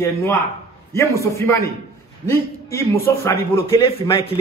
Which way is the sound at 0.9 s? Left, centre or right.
Centre.